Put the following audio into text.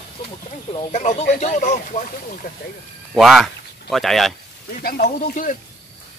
Cắn đầu túi bên trước đâu, qua trước luôn chạy. Qua chạy rồi. Đi cắn đầu túi trước đi.